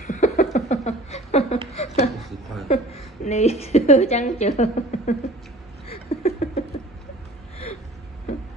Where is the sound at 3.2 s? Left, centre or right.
Left.